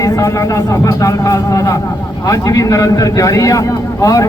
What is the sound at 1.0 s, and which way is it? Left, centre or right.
Speech, left.